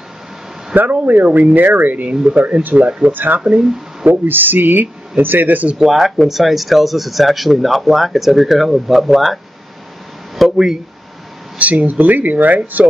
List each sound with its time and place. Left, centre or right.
0.7 s speech: right
3.1 s speech: right
5.8 s speech: centre
10.3 s a sound: centre
11.5 s speech: right